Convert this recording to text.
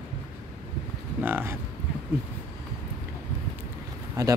Nah, ada.